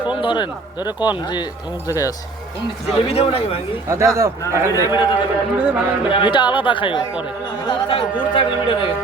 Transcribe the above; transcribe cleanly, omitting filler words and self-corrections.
Phone ধরেন, ধরে কন যে অমুক জায়গায় আছে। এটা আলাদা খাইও পরে।